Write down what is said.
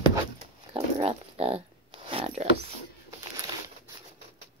Cover up the address.